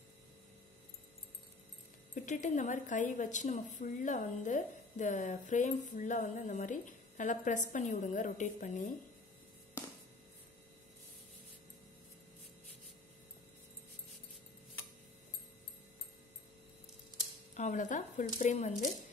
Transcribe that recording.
விட்டுட்டு இந்த மாதிரி கை வச்சு நம்ம ஃபுல்லாக வந்து இந்த ஃப்ரேம் ஃபுல்லாக வந்து இந்த மாதிரி நல்லா ப்ரெஸ் பண்ணி விடுங்க, ரொட்டேட் பண்ணி. அவ்வளோதான், ஃபுல் ஃப்ரேம் வந்து.